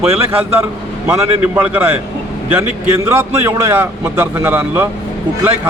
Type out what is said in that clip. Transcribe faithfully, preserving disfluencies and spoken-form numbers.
पहिले खासदार माननीय निंबाळकर आहे, ज्यांनी केंद्रातनं एवढं या मतदारसंघाला आणलं. कुठलाही.